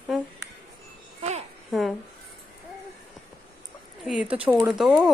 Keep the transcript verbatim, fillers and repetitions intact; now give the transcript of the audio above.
हम्म हम्म ये तो छोड़ दो।